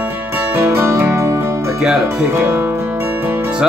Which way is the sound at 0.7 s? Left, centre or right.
Right.